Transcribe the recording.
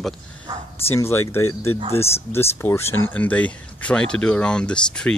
But it seems like they did this portion and they try to do around this tree.